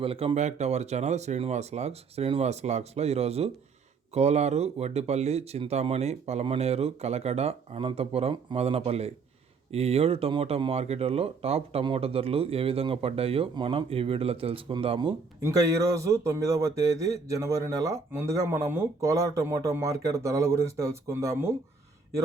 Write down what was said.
Welcome back to our channel Srinivas vlogs. Srinivas లాగ్స్లో ఈరోజు కోలారు, వడ్డిపల్లి, చింతామణి, పలమనేరు, కలకడ, అనంతపురం, మదనపల్లి ఈ 7 tomato మార్కెట్లలో టాప్ టమోటా ధరలు ఏ విధంగా పడ్డాయో మనం ఈ వీడియోలో తెలుసుకుందాము. ఇంకా ఈరోజు 9వ తేదీ జనవరి నెల. ముందుగా మనము కోలారు టమోటా మార్కెట్ ధరల గురించి తెలుసుకుందాము.